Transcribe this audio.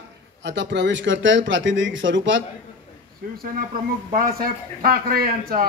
आता प्रवेश करतायत प्रातिनिधिक स्वरूपात. शिवसेना प्रमुख बाळासाहेब ठाकरे यांचा.